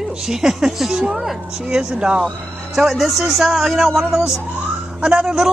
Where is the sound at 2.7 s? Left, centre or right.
Centre.